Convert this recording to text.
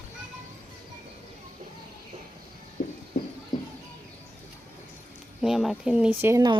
Nneɛma khe niche no.